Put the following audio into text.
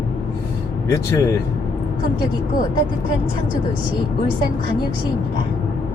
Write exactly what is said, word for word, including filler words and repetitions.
며칠 품격 있고 따뜻한 창조도시 울산광역시입니다.